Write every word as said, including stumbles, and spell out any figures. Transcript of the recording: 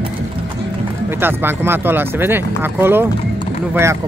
Uitați, bancomatul ăla se vede? Acolo nu vă ia.